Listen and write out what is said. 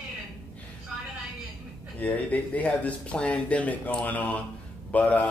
Trying to hang in. Yeah, they have this pandemic going on, but.